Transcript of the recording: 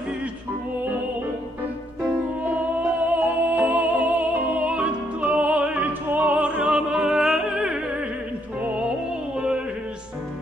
Tutto il tormento.